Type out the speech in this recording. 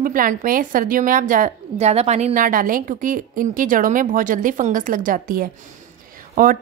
भी प्लांट में सर्दियों में आप ज़्यादा पानी ना डालें, क्योंकि इनकी जड़ों में बहुत जल्दी फंगस लग जाती है। और।